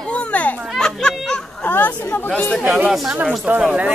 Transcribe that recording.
Να είστε καλά, σας ευχαριστώ πάρα πολύ.